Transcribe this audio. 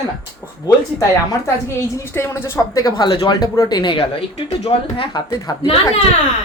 না বলছি তাই, আমার তো আজকে এই জিনিসটাই মনে হচ্ছে সব থেকে ভালো, জলটা পুরো টেনে গেল। একটু একটু জল, হ্যাঁ হাতে ধার দিতে না না। থাকছে।